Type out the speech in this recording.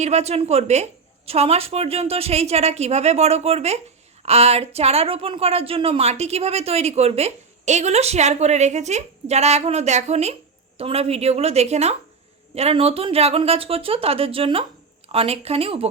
নির্বাচন করবে, 6 মাস পর্যন্ত সেই চারা কিভাবে বড় করবে আর চারা রোপণ করার জন্য মাটি কিভাবে তৈরি করবে, এগুলো শেয়ার করে রেখেছি। যারা এখনও দেখোনি তোমরা ভিডিওগুলো দেখে নাও। যারা নতুন ড্রাগন গাছ করছো তাদের জন্য অনেকখানি উপকার।